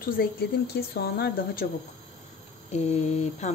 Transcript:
Tuz ekledim ki soğanlar daha çabuk pembe.